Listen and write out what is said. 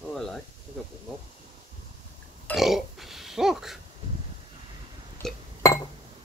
Oh, hello. We've got a bit more. Oh, fuck!